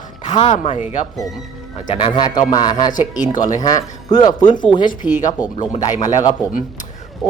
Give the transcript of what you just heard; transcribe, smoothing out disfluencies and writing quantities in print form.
ท่าใหม่ครับผมหลังจากนั้นฮะก็มาฮะเช็คอินก่อนเลยฮะเพื่อฟื้นฟู HP ครับผมลงบันไดมาแล้วครับผม โอ